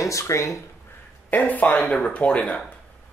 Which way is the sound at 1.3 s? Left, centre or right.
Left.